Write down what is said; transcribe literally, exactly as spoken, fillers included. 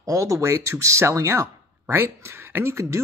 all the way to selling out, right? And you can do